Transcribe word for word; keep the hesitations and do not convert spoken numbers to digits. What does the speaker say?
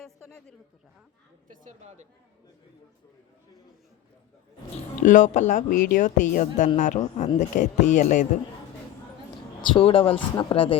లోపల వీడియో తీయొద్దన్నారు, అందుకే తీయలేదు. చూడవలసిన ప్రదేశం.